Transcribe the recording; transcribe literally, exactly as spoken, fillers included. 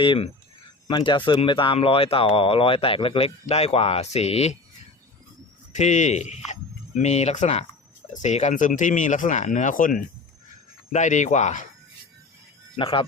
ม มันจะซึมไปตามรอยต่อรอยแตกเล็ก ๆ ได้กว่าสี ที่ มีลักษณะสีกันซึมที่มีลักษณะเนื้อข้น ได้ดีกว่า นะครับ